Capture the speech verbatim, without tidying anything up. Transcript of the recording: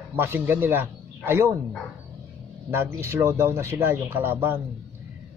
Machine gun nila. Ayun, nag-slow down na sila yung kalaban.